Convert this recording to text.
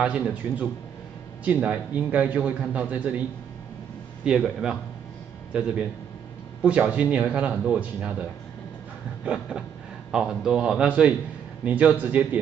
现的群组进来，应该就会看到在这里，第二个有没有？在这边，不小心你也会看到很多我其他的啦，好，很多哈，那所以你就直接点。